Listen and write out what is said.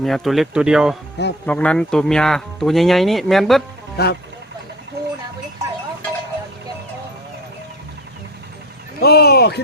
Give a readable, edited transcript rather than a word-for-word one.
เมียตัวเล็กตัวเดียว ครับ นอกนั้นตัวเมียตัวใหญ่ๆนี่แมนเบิด ครับ โอ้คิด